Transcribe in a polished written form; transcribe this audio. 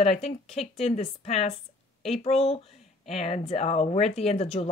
I think kicked in this past April, and we're at the end of July.